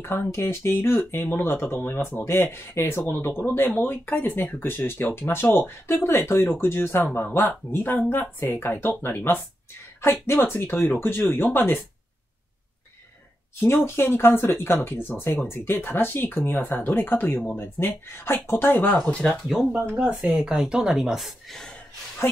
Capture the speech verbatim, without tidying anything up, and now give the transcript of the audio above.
関係しているものだったと思いますので、えー、そこのところでもう一回ですね、復習しておきましょう。ということで、問いろくじゅうさんばんはにばんが正解となります。はい。では次、問いろくじゅうよんばんです。泌尿器系に関する以下の記述の正誤について正しい組み合わせはどれかという問題ですね。はい。答えはこちらよんばんが正解となります。はい。